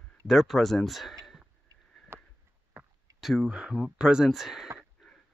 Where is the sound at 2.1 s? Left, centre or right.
Right.